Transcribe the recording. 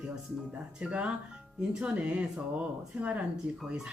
되었습니다. 제가 인천에서 생활한 지 거의